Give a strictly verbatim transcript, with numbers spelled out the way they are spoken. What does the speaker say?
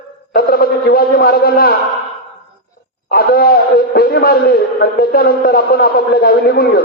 छत्रपती शिवाजी महाराजांना असं एक फेरी मारली आणि त्याच्यानंतर आपण आपापल्या गावी निघून गेलो.